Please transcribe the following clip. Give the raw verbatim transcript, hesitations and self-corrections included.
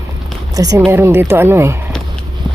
Kasi meron dito ano eh.